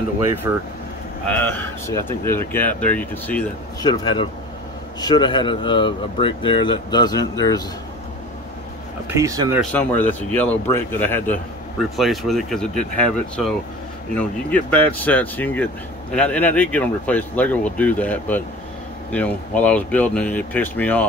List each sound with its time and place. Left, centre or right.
0.5 s speech: centre
1.9 s speech: centre
3.8 s speech: centre
9.1 s speech: centre
9.7 s speech: centre